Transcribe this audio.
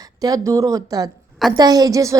त्या दूर होतात. आता हे जे